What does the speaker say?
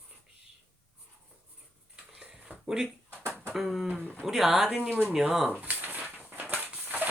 우리 아드님은요.